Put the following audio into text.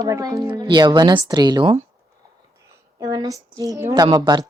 యవ్వన స్త్రీలు యవ్వన స్త్రీలు తమ భర్త.